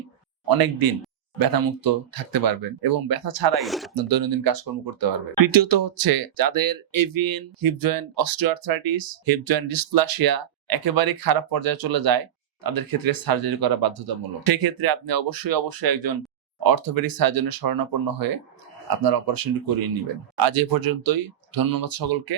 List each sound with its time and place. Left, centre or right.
0.4 s speech: right
3.5 s speech: centre
3.9 s speech: right